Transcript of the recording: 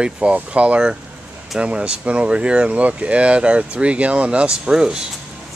Great fall color. Then I'm going to spin over here and look at our 3-gallon Nest spruce.